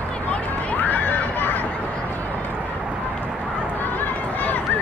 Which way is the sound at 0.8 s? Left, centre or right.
Left.